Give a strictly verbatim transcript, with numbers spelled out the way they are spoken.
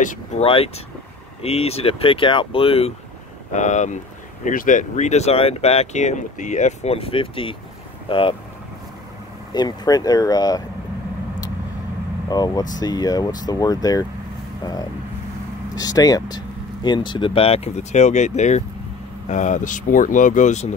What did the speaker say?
Nice, bright, easy to pick out blue. Um, here's that redesigned back end with the F one fifty uh, imprint, or uh, oh, what's the uh, what's the word there? Um, stamped into the back of the tailgate there. Uh, the Sport logos in the